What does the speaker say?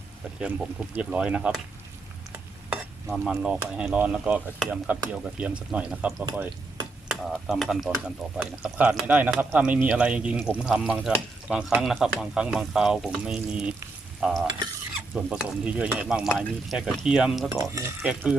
กระเทียมผมทุบเรียบร้อยนะครับ น้ำมันรอไฟให้ร้อนแล้วก็กระเทียมครับเจียวกระเทียมสักหน่อยนะครับก็ค่อย ทำขั้นตอนกันต่อไปนะครับ ขาดไม่ได้นะครับ ถ้าไม่มีอะไรจริงๆผมทำบางครั้งนะครับ บางครั้งบางคราวผมไม่มี ส่วนผสมที่เยอะแยะมากมายมีแค่กระเทียมแล้วก็มีแค่เกลือ